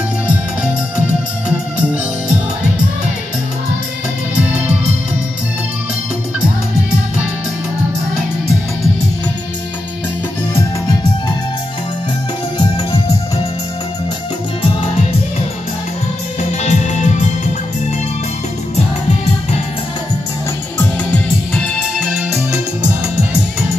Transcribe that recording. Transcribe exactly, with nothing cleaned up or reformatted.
(no speech)